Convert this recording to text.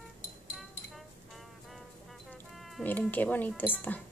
Miren qué bonito está.